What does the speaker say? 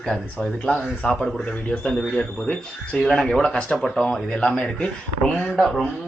இருக்காது. ஸோ இதுக்கெல்லாம் சாப்பாடு கொடுக்குற வீடியோஸ் தான் இந்த வீடியோ இருக்க போகுது. ஸோ இதில் நாங்கள் எவ்வளோ கஷ்டப்பட்டோம், இது எல்லாமே இருக்குது. ரொம்ப ரொம்ப.